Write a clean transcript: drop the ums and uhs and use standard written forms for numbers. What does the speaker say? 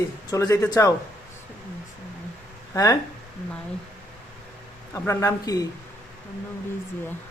চলে যেতে চাও? হ্যাঁ? নাই। আপনার নাম কি? আমার নাম রিজিয়া।